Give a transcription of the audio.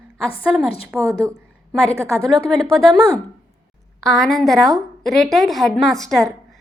అస్సలు మర్చిపోవద్దు. మరిక కథలోకి వెళ్ళిపోదామా? Anandarao retired head master.